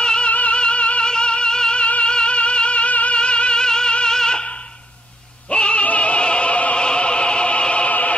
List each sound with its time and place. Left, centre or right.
0.0 s music: left
0.3 s music: left; by 4.5 s centre
5.5 s music: left
5.9 s opera: left
7.9 s music: left